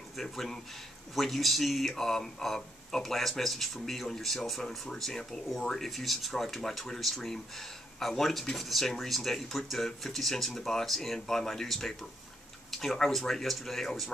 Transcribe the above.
That when you see a blast message from me on your cell phone, for example, or if you subscribe to my Twitter stream, I want it to be for the same reason that you put the 50 cents in the box and buy my newspaper. You know, I was right yesterday, I was